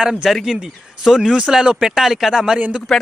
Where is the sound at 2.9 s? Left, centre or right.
Centre.